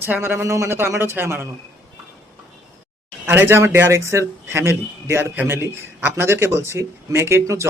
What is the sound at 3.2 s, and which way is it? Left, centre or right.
A man's voice, right.